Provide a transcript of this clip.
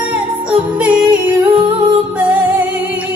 Of me you made.